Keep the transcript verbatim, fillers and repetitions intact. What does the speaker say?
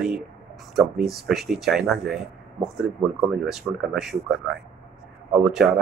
Company, specially China जो है, मुख्तलिफ मुल्कों में इन्वेस्टमेंट करना शुरू कर रहा है और वो चाह रहा।